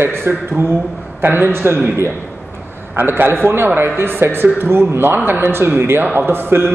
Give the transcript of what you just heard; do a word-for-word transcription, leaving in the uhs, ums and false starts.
Sets it through conventional media, and the California variety sets it through non-conventional media of the film.